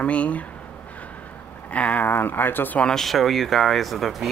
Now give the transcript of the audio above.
And I just want to show you guys the view.